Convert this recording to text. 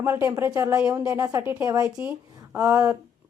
Normal टेम्परेचरला येऊन देण्यासाठी ठेवायची.